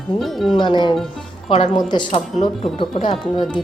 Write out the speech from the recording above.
মানে কড়ার মধ্যে সবগুলো টুকরো করে আপনারা।